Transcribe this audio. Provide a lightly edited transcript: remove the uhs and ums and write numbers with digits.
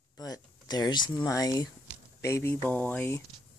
But there's my baby boy.